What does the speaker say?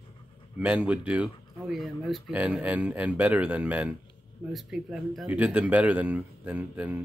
men would do. Oh yeah, most people. And better than men. Most people haven't done that. You did them better than.